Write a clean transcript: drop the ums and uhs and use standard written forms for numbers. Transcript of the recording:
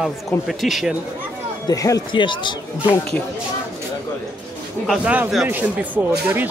Have competition, the healthiest donkey. As I have mentioned before, the reason.